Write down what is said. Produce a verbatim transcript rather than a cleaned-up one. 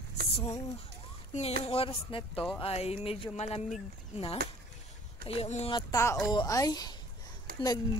So, ngayong oras na to ay medyo malamig na. Yung mga tao ay nag